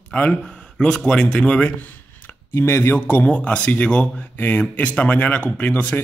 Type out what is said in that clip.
A los 49 y medio, como así llegó esta mañana, cumpliéndose.